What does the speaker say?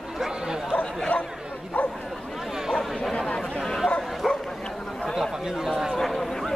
Tota la família.